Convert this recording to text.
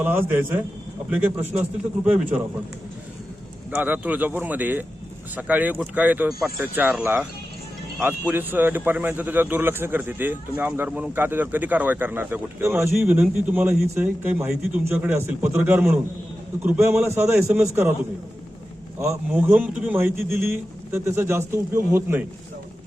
मला आज द्यायचा आहे. आपले काही प्रश्न असतील तर कृपया विचारा आपण. दादा, तुळजापूरमध्ये सकाळी गुटखा येतो पट्ट 4ला. आज पोलीस डिपार्टमेंटचं त्याच्यावर दुर्लक्ष करते ते. तुम्ही आमदार म्हणून का त्याच्यावर कधी कारवाई करणार त्या गुटख्यावर? तर माझी विनंती तुम्हाला हीच आहे, काही माहिती तुमच्याकडे असेल पत्रकार म्हणून तर कृपया मला साधा SMS करा. तुम्ही मोघम तुम्ही माहिती दिली तर त्याचा जास्त उपयोग होत नाही.